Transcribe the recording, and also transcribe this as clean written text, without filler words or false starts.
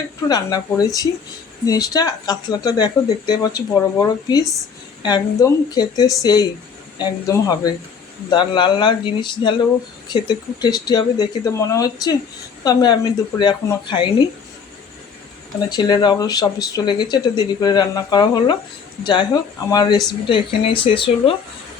একটু রান্না করেছি জিনিসটা। কাতলাটা দেখো, দেখতে পাচ্ছ বড় বড় পিস, একদম খেতে সেই একদম হবে। লাল লাল জিনিস ঢালেও খেতে খুব টেস্টি হবে দেখে তো মনে হচ্ছে। তো আমি আমি দুপুরে এখনও খাইনি, মানে ছেলেরা অবশ্য অফিস চলে গেছে, এটা দেরি করে রান্না করা হলো। যাই হোক, আমার রেসিপিটা এখানেই শেষ হলো।